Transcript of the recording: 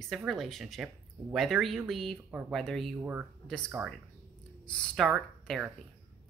Relationship, whether you leave or whether you were discarded. Start therapy.